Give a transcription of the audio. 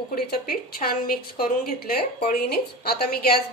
उकडीचं पीठ छान मिक्स करून घेतलंय पळीनेच. आता मी गॅस